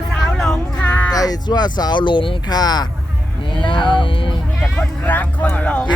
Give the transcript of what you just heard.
สาวหลงค่ะ ไก่ซั่วสาวหลงค่ะ แล้วมีแต่คนรักคนหลง